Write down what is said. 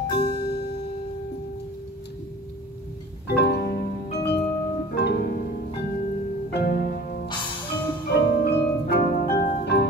(no speech)